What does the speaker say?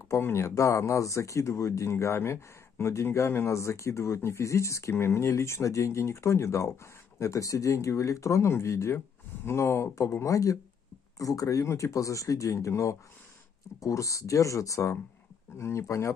По мне. Да, нас закидывают деньгами, но деньгами нас закидывают не физическими. Мне лично деньги никто не дал. Это все деньги в электронном виде, но по бумаге в Украину типа зашли деньги, но курс держится, непонятно.